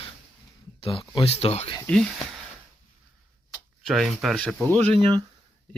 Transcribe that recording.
Так, ось так. І включаємо перше положення.